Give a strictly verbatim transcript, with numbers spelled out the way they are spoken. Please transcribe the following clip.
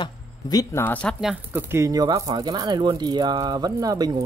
Vít nở sắt nhá, cực kỳ nhiều bác hỏi cái mã này luôn thì uh, vẫn bình ổn.